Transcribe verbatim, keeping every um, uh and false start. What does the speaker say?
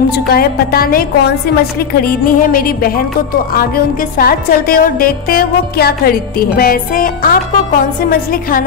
चुका है, पता नहीं कौन सी मछली खरीदनी है मेरी बहन को, तो आगे उनके साथ चलते हैं और देखते हैं वो क्या खरीदती है। वैसे आपको कौन सी मछली खाना।